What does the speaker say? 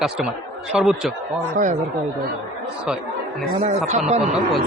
Customer সর্বোচ্চ? 6000। 6, মানে 56 56।